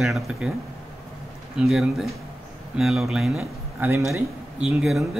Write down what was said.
இடத்துக்கு இங்கேருந்து மேலே ஒரு லைனு, அதே மாதிரி இங்கேருந்து.